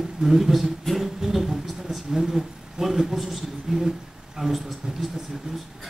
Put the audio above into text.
Me lo dijo así, yo no entiendo por qué están asignando hoy recursos y le piden a los transportistas empleos.